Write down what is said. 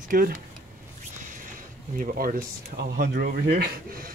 Good. We have artist Alejandro over here.